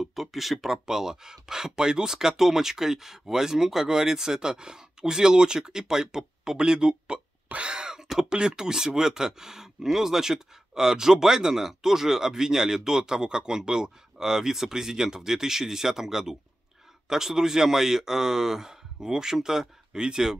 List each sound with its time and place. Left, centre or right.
0.0 s speech: centre
0.7 s speech: centre
4.4 s speech: right
7.7 s a sound: right
8.3 s speech: right